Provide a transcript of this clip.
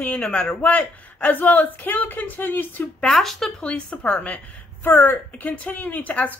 No matter what, as well as Kayla continues to bash the police department for continuing to ask.